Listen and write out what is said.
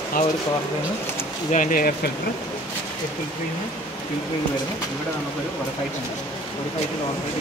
ആ ഒരു കോർണറിൽ നിന്ന് ഇത് അതിന്റെ എയർ ഫിൽറ്റർ, എയർ ഫിൽറ്ററിൽ നിന്ന് ഫിൽറ്റർ ചെയ്ത് വരുന്നു. ഇവിടെ നമുക്കൊരു ഒറിഫൈസ് ഉണ്ട്. ഒറിഫൈസിൽ ഓൾറെഡി.